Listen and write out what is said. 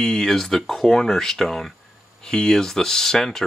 He is the cornerstone. He is the center.